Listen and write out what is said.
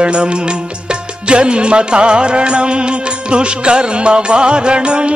జన్మతారణం దుష్కర్మ వారణం.